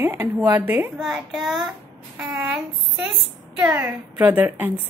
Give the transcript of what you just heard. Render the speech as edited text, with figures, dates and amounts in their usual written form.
And who are they? Brother and sister. Brother and